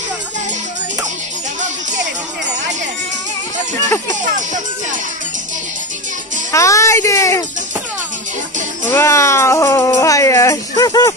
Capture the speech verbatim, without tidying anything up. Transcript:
Tamam, bir kere bir kere hadi. Bakalım kim patlatacak. Haydi. Wow, hayır.